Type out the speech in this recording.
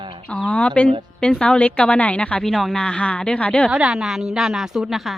อ๋อ เป็นเสาเหล็กกาวไนนะคะ พี่น้องหนาหาเด้อค่ะเด้อเอาด้านหน้านี้ด้านหน้าสุดนะคะ